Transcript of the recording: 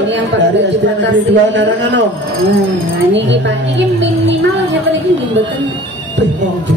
Ini yang pakai baju Dari SD Negeri 2 Karanganom. Nah, ini Pak, ini minimal ngeten iki nggih mboten.